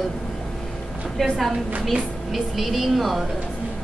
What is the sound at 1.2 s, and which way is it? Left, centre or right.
A woman's voice, centre.